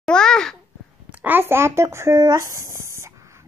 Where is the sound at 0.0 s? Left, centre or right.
Centre.